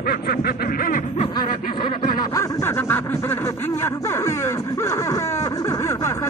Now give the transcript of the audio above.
Mengarah di zona tengah lapang, datang Api dengan headingnya. Muhis.